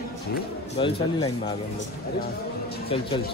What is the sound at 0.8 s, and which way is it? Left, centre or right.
Speech, centre.